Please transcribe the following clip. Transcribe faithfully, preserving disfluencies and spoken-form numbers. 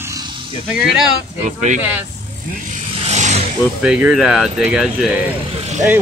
Figure it out. We'll figure, we'll figure it out. Dégagé. Hey.